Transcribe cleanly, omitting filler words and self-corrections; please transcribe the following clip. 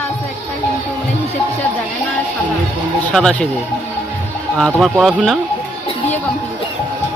আছে একটা, কিন্তু মানে হিসেব টিসেব জানে না, সাদা। সাদা সেজে। তোমার পড়াশোনা? BA complete.